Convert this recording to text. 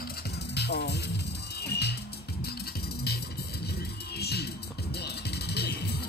Oh.